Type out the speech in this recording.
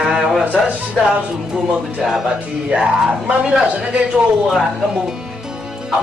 Zvazvichida hazvo mukoma kuti habati mamiro azvakakaitawo andikambo.